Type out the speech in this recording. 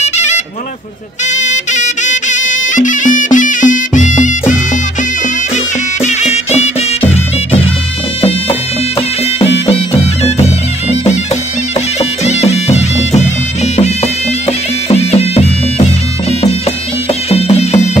मलाई फुर्सद छैन।